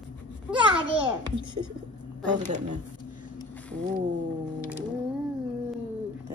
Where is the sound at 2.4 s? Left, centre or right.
Right.